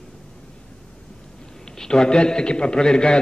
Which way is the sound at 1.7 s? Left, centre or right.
Centre.